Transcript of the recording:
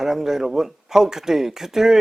사랑합니다 여러분. 파워큐티 큐티를.